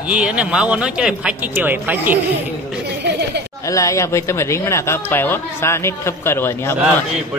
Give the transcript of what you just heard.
ઈ એને માવો ન કહેવાય, ફાકી કહેવાય, ફાકી. અલા આયા ભાઈ, તમે રીંગણા કાપવા આવ્યો, સા નહીં ઠપકારવાની આમ.